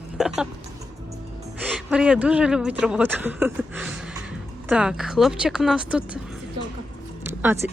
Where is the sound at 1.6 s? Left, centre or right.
Centre.